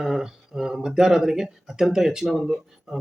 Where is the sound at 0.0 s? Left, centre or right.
Centre.